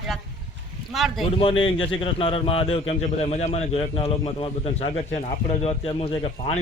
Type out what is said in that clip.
Good morning, જય શ્રી કૃષ્ણ, હર હર મહાદેવ. કેમ છે બધા મજામાં ને? જો એકના વ્લોગમાં તમારું બધાનું સ્વાગત છે. ને આપણે જો અત્યારે શું છે કે પાણી.